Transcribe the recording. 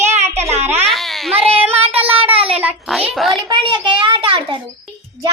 ఆటలారా? మరేం ఆటలు ఆడాలి లక్కీ? హోలీ పండుగ ఏ ఆట ఆడతారు?